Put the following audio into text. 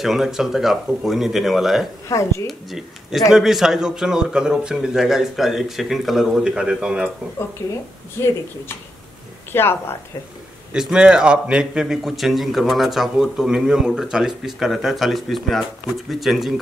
7XL तक आपको कोई नहीं देने वाला है। हाँ जी जी। इसमें भी साइज ऑप्शन और कलर ऑप्शन मिल जाएगा। इसका एक सेकंड कलर वो दिखा देता हूँ मैं आपको। ओके, ये देखिए जी, क्या बात है। इसमें आप नेक पे भी कुछ चेंजिंग करवाना चाहो तो minimum order 40 piece का रहता है। 40 पीस में आप कुछ भी चेंजिंग।